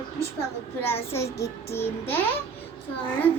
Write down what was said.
Pamuk Prenses gittiğinde sonra.